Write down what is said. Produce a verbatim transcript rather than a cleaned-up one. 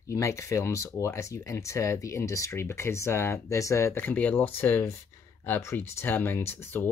you make films or as you enter the industry, because uh, there's a there can be a lot of uh, predetermined thoughts.